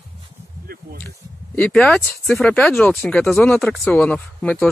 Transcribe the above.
И 5, цифра 5 желтенькая, это зона аттракционов. Мы тоже.